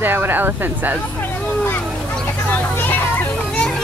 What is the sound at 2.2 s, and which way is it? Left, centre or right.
Vehicle, left.